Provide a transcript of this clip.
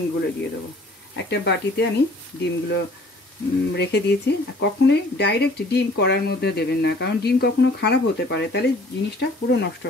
ডিমগুলো দিয়ে দেবো। একটা বাটিতে আমি ডিমগুলো রেখে দিয়েছি। আর কখনোই ডাইরেক্ট ডিম কড়ার মধ্যে দেবেন না, কারণ ডিম কখনো খারাপ হতে পারে, তাহলে জিনিসটা পুরো নষ্ট।